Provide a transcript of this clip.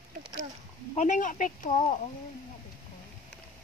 Peko. Oh, nengok peko. Oh, nengok peko.